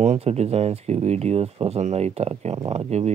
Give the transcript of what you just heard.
कौन से डिज़ाइन की वीडियोस पसंद आई, ताकि हम आगे भी।